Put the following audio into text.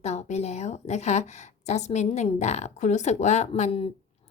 ต่อไปแล้วนะคะ Judgment 1ดาบ คุณรู้สึกว่ามัน